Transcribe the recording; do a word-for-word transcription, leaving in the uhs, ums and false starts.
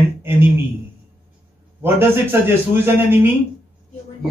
Enemy. What does it suggest? Who is an enemy? Human.